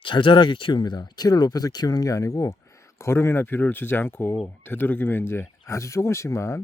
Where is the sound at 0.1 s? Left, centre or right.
Left.